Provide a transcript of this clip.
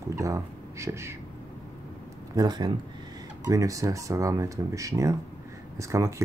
0.6. ולכן, אם אני עושה 10 מטרים בשנייה, אז כמה